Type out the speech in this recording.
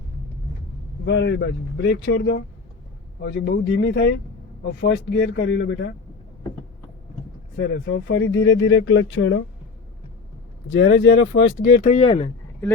વાળો એ બાજુ. બ્રેક છોડ દો. હવે જો બહુ ધીમી થઈ, હવે ફર્સ્ટ ગેર કરી લો બેટા. સરસ. હવે ફરી ધીરે ધીરે ક્લચ છોડો. જ્યારે જ્યારે ફર્સ્ટ ગેર થઈ જાય ને એટલે.